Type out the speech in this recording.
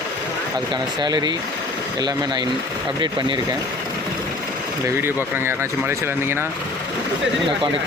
அதுக்கான சேலரி எல்லாமே நான் அப்டேட் பண்ணியிருக்கேன். இந்த வீடியோ பார்க்குறவங்க யாராச்சும் மலேசியாவில் இருந்தீங்கன்னா என்ன காண்டாக்ட்.